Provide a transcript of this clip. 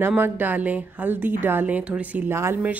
नमक डालें, हल्दी डालें, थोड़ी सी लाल मिर्च।